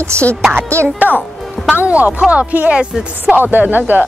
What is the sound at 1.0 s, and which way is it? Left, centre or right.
Speech, left.